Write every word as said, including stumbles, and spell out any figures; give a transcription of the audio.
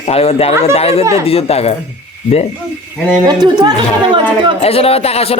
আরেকবার দে, আরেকবার দে, আরেকবার দে, দুজন টাকা দে। তুই তোকে খেতে বলছি, তোকে। এই শোনো, টাকা শোনো।